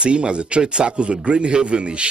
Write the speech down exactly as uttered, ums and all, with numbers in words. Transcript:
Team as the trade circles with Green Haven is.